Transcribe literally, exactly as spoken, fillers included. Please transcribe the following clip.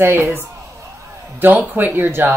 Say is, don't quit your job.